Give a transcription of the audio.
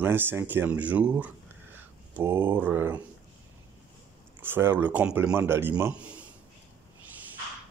25e jour pour faire le complément d'aliments.